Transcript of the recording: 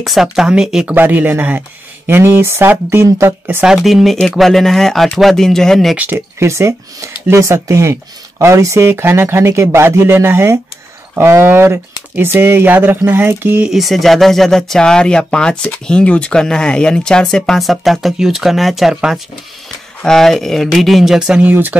सप्ताह में एक बार ही लेना है, यानी 7 दिन तक, 7 दिन में एक बार लेना है। 8वां दिन जो है नेक्स्ट फिर से ले सकते हैं। और इसे खाना खाने के बाद ही लेना है। और इसे याद रखना है कि इसे ज़्यादा से ज़्यादा 4 या 5 ही यूज करना है, यानी 4 से 5 सप्ताह तक यूज करना है। 4-5 DD injection ही यूज।